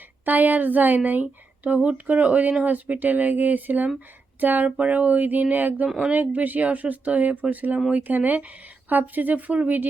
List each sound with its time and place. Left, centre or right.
0.3 s speech: right